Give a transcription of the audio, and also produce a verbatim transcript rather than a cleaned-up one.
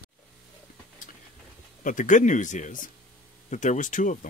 But the good news is that there was two of them.